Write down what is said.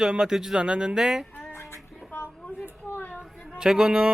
얼마 되지도 않았는데? 아, 집 가고 싶어요. 집에. 재건우.